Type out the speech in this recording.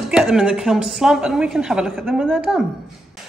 Get them in the kiln to slump and we can have a look at them when they're done.